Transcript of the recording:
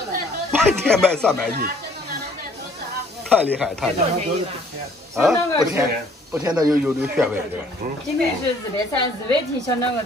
半天卖300斤，太厉害，太厉害！啊，不甜，不甜的有这个穴位，对吧？今天是230，200斤，像那个。